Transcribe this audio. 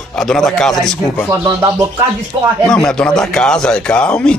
A dona da casa, desculpa. Sua dona da boca, disso. Não, mas a dona da casa, calma.